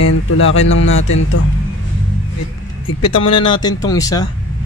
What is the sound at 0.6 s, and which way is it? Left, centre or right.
Speech, left.